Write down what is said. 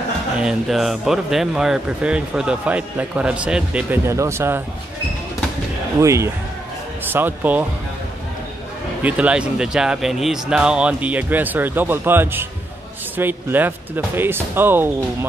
And both of them are preparing for the fight. Like what I've said, Dave Peñalosa, uy, southpaw, utilizing the jab, and he's now on the aggressor. Double punch, straight left to the face. Oh.